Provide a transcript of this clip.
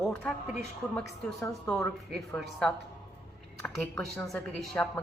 Ortak bir iş kurmak istiyorsanız doğru bir fırsat. Tek başınıza bir iş yapmak